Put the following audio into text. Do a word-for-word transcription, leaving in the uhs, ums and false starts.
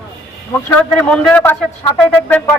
মুন্সিগঞ্জের মন্দিরের পাশে সাথেই দেখবেন।